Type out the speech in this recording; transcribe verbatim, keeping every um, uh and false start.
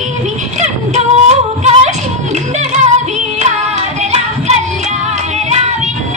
കണ്ടോ കാശിന്ദരാവി. കാതലാം കല്യാണരാവിൻ.